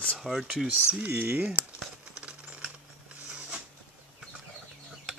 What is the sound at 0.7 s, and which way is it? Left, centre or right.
Speech, right.